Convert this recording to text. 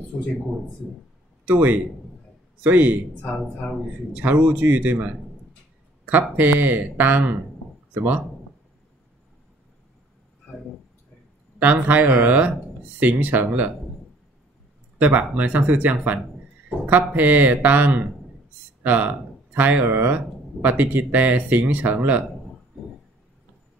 出现过一次。对，所以插入句。插入句对吗？คัพเพ当什么？当胎儿形成了，对吧？我们上次这样翻，คัพเพ当胎儿ปฏิทิเต形成了。